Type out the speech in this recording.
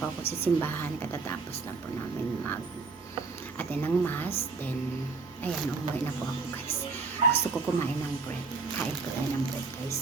Ako sa simbahan, katatapos lang po namin mag attend ng mass. Then, ayan, umuwi na po ako, guys. Gusto ko kumain ng bread. Kain po tayo ng bread, guys.